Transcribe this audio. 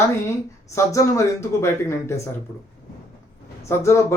కానీ సజ్జలను మరి ఎందుకు బయటకు నెంటేశారు ఇప్పుడు? సజ్జల?